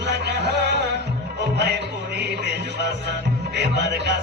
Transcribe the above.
লাগান ও ভাই, পরিবেশ বাঁচান এবার।